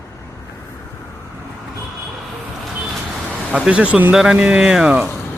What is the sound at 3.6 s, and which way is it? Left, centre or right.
Speech, centre.